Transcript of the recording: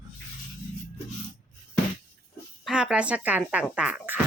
ภาพราชการต่างๆค่ะ